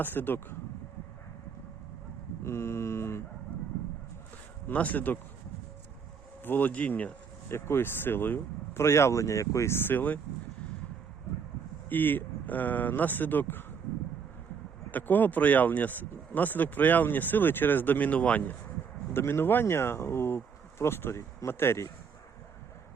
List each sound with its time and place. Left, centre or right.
0.0 s speech: left
2.4 s speech: left
4.7 s speech: centre
6.4 s speech: left
7.5 s speech: left
11.9 s speech: left
14.8 s speech: left